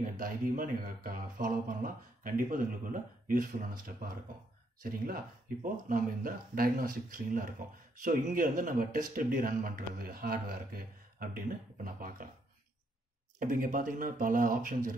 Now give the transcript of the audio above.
நீங்கள் தைரியமாக நீங்கள் ஃபாலோ பண்ணலாம். கண்டிப்பாக அது உங்களுக்கு உள்ள யூஸ்ஃபுல்லான ஸ்டெப்பாக இருக்கும். சரிங்களா? இப்போது நம்ம இந்த டயக்னாஸ்டிக் ஸ்க்ரீனில் இருக்கோம். ஸோ இங்கே வந்து நம்ம டெஸ்ட் எப்படி ரன் பண்ணுறது ஹார்ட்வேருக்கு அப்படின்னு இப்போ நான் பார்க்குறேன். இப்போ இங்கே பார்த்தீங்கன்னா பல ஆப்ஷன்ஸ்.